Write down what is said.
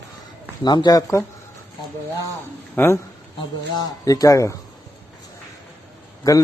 नाम क्या है आपका? हाँ, ये क्या है? गन।